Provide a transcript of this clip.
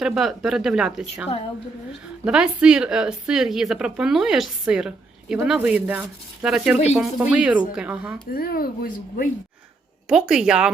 Треба передивлятися. Чекай, обережно. Давай сир їй запропонуєш сир, і вона вийде. Зараз я руки Боїться, боїться. помию руки. Ага. Какой звук боится. Поки я